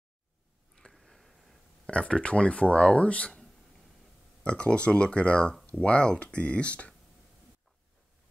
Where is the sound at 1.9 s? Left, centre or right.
Left.